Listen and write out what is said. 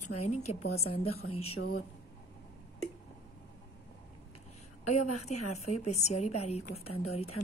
مطمئنین که بازنده خواهید شد؟ آیا وقتی حرفهای بسیاری برای گفتن دارید هم؟